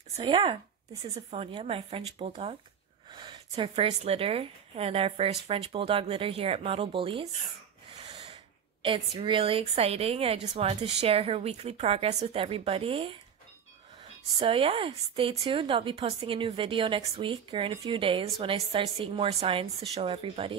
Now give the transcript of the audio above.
So yeah, this is Aphonia, my French Bulldog. It's her first litter and our first French Bulldog litter here at Model Bullies. It's really exciting. I just wanted to share her weekly progress with everybody. So yeah, stay tuned. I'll be posting a new video next week or in a few days when I start seeing more signs to show everybody.